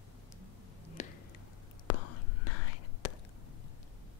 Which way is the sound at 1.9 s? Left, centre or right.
Left.